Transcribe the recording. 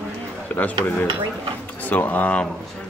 So that's what it is. So.